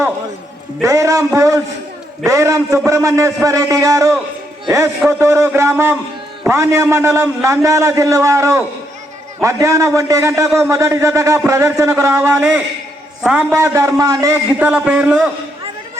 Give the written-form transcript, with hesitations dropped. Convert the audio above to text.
బేరం బుల్స్ బేరం సుబ్రహ్మణ్యేశ్వర రెడ్డి గారు, ఎస్ కొత్తూరు గ్రామం, పాణ్యం మండలం, నంద్యాల జిల్లా వారు మధ్యాహ్నం 1 గంటకు మొదటి జతగా ప్రదర్శనకు రావాలి. సాంబా ధర్మ అనే గిత్తల పేర్లు.